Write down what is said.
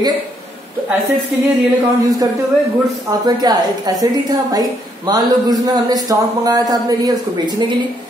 ठीक है, तो एसेट्स के लिए real account use करते हुए गुड्स आपका क्या है, एक एसेट ही था भाई। मान लो गुड्स में हमने स्टॉक मंगाया था अपने लिए, उसको बेचने के लिए।